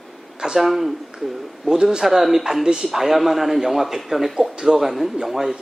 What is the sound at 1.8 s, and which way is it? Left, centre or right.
Speech, right.